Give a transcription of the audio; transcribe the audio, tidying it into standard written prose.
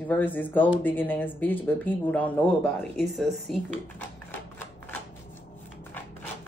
Versus gold digging ass bitch, but people don't know about it. It's a secret.